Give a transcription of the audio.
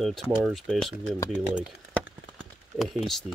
So tomorrow's basically going to be like a hasty